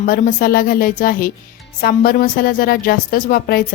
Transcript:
सांबार मसाला घालायचा आहे. सांबार मसाला जरा जास्तच वापरायचा.